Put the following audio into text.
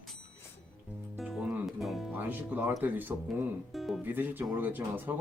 저는 그냥 안 씻고 나갈 때도 있었고 뭐 믿으실지 모르겠지만.